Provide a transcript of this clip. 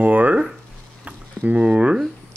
More. More.